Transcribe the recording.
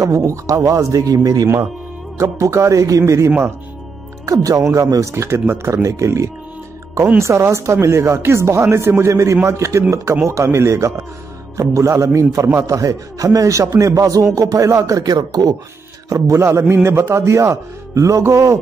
कब आवाज देगी मेरी माँ, कब पुकारेगी मेरी माँ, कब जाऊंगा मैं उसकी खिदमत करने के लिए, कौन सा रास्ता मिलेगा, किस बहाने से मुझे मेरी माँ की खिदमत का मौका मिलेगा। रब्बुल आलमीन फरमाता है हमेशा अपने बाजुओं को फैला करके रखो। रब्बुल आलमीन ने बता दिया, लोगों।